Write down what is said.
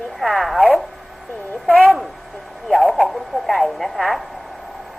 ขาว สีส้ม สีเขียวของคุณครูไก่นะคะ